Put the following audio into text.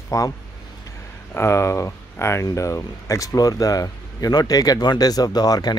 Farm and explore the, take advantage of the organic.